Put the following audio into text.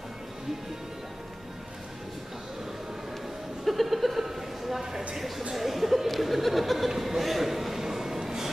You keep it back. You can't.